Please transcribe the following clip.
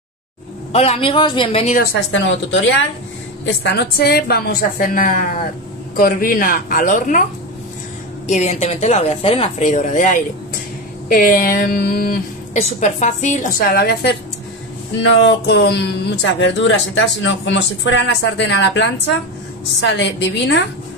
Hola amigos, bienvenidos a este nuevo tutorial. Esta noche vamos a cenar corvina al horno y evidentemente la voy a hacer en la freidora de aire. Es súper fácil, o sea, la voy a hacer no con muchas verduras y tal, sino como si fuera en la sartén a la plancha. Sale divina.